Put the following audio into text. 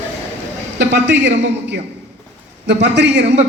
இல்லை, பத்திரிக்கை ரொம்ப முக்கியம். இந்த பத்திரிக்கை ரொம்ப.